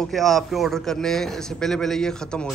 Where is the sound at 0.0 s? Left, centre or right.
Centre.